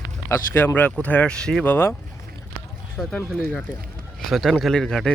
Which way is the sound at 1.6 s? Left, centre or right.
Left.